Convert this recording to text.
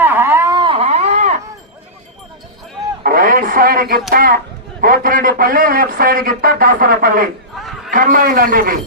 Right side గిత్త Pothireddipalli, left side గిత్త Dasarapalli. Combined అండి ఇది.